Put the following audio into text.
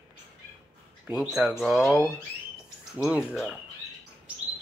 Pintagol cinza.